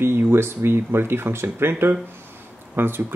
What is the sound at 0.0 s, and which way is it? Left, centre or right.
Speech, right.